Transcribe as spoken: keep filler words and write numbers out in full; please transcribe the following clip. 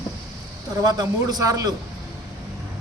తర్వాత మూడు సార్లు.